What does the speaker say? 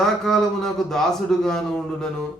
సదాకాలము నాకు దాసుడుగాను ఉండునను.